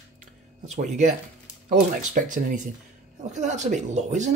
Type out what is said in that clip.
That's what you get. I wasn't expecting anything. Look at that, that's a bit low, isn't